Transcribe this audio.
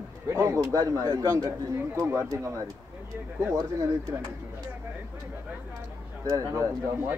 Congo mukati mari. Congo varitenga mari. Congo varitenga ne $300. $300.